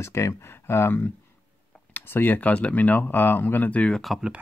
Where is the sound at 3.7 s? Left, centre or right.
Left.